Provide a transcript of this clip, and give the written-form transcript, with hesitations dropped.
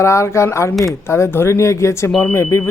Arakan army তাদের ধরে নিয়ে গিয়েছে মর্মে।